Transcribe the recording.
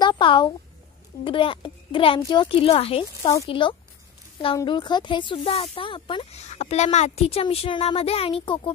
पाव ग्रॅम किंवा किलो आहे, पाव किलो गांडूळ खत. हे सुद्धा आता आपण आपल्या मातीच्या मिश्रणामध्ये आणि कोको.